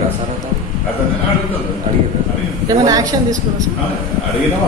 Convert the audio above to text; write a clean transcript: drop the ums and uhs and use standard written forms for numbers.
అతన్ని అడుగుతాను. అడిగారు. ఏమైనా యాక్షన్ తీసుకున్నా సార్? అడిగినా.